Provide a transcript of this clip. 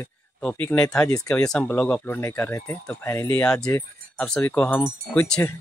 Topic नहीं था जिसकी वजह से हम ब्लॉग अपलोड नहीं कर रहे थे। तो फाइनली आज आप सभी को हम कुछ।